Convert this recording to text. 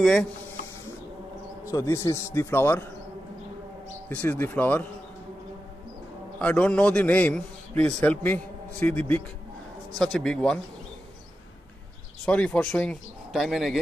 Anyway, so this is the flower. This is the flower. I don't know the name. Please help me. See the big, such a big one. Sorry for showing time and again.